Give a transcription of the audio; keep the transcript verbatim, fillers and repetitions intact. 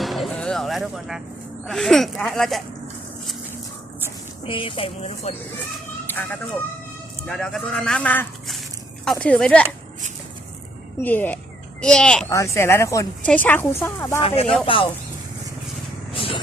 เออออกแล้วทุกคนนะ เราจะเทใส่มือทุกคน อ่ะกระตู้เดี๋ยวเดี๋ยวกระตู้เอาน้ำมา เอาถือไปด้วย เย่เย่ อ่าเสร็จแล้วทุกคน ใช้ชาคูซ่าบ้าไปแล้ว กระตู้เป่า